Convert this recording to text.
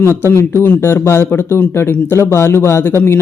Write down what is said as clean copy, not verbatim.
మొత్తం వింటూ ఉంటారు, బాధపడుతూ ఉంటాడు. ఇంతలో బాలు బాధగా మీనా.